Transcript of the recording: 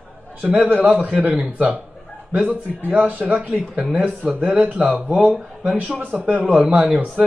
שמעבר אליו החדר נמצא. באיזו ציפייה שרק להיכנס לדלת, לעבור, ואני שוב אספר לו על מה אני עושה.